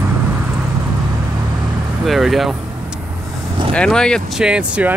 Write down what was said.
There we go. And when I get the chance to, I